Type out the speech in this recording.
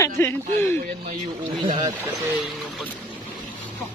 Paano ko yan maiuwi lahat kasi yung pag.